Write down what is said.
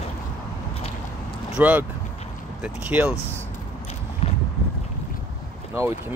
Drug that kills. No, it can.